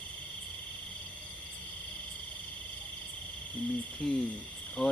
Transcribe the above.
จะมีที่